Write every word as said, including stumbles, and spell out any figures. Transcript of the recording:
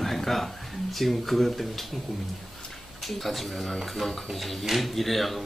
할까? 지금 그것 때문에 조금 고민이에요. 가지면은 그만큼 이제 일, 일의 양은.